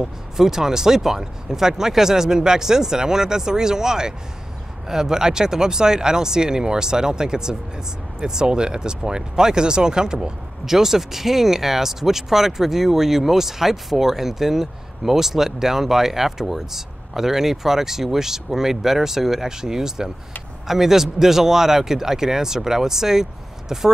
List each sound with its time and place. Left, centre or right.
0.0 s speech: centre